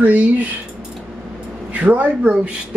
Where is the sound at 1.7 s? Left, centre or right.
Right.